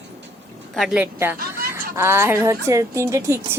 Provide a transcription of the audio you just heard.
কাটলেটটা, আর হচ্ছে তিনটে ঠিক।